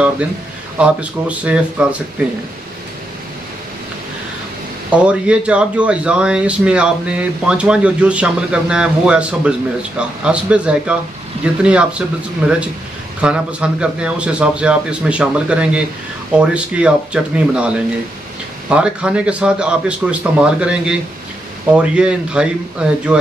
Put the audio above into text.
4 दिन आप इसको सेव कर सकते हैं। और ये चार जो अज्जा हैं, इसमें आपने पांचवा जो जुज़ शामिल करना है वो है सब्ज़ मिर्च का। हस्ब ज़ायका जितनी आप सब्ज़ मिर्च खाना पसंद करते हैं उस हिसाब से आप इसमें शामिल करेंगे और इसकी आप चटनी बना लेंगे। हर खाने के साथ आप इसको इस्तेमाल करेंगे और ये इंतहाई जो।